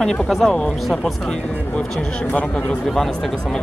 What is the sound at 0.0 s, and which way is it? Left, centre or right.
Speech, centre.